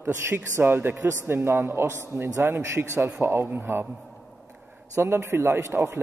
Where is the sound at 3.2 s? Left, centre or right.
Right.